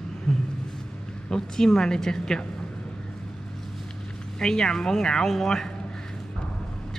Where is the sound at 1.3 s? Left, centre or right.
Centre.